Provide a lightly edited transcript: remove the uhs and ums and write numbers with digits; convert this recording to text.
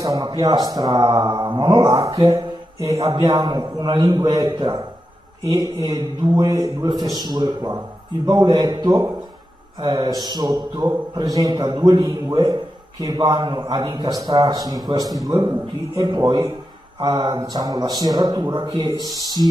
È una piastra monolac e abbiamo una linguetta e due fessure qua. Il bauletto sotto presenta due lingue che vanno ad incastrarsi in questi due buchi e poi diciamo la serratura che si